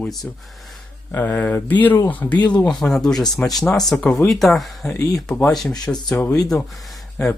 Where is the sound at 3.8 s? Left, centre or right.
Centre.